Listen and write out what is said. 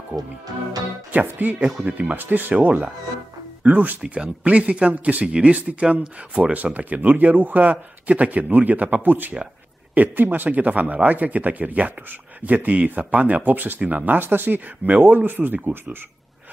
Ακόμη. Και αυτοί έχουν ετοιμαστεί σε όλα. Λούστηκαν, πλύθηκαν και συγυρίστηκαν, φόρεσαν τα καινούρια ρούχα και τα καινούρια τα παπούτσια. Ετοίμασαν και τα φαναράκια και τα κεριά τους, γιατί θα πάνε απόψε στην Ανάσταση με όλους τους δικούς τους.